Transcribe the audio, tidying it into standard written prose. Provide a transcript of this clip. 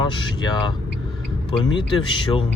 Я помітив, що в